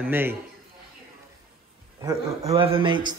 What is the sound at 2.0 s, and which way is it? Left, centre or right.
A man's voice, centre.